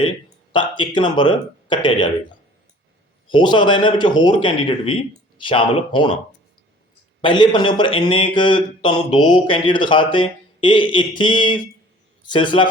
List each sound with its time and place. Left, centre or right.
0.5 s speech: centre
3.2 s speech: centre
7.2 s speech: centre